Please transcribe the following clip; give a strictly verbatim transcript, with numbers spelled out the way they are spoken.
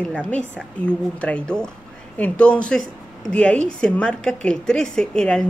En la mesa y hubo un traidor. Entonces, de ahí se marca que el trece era el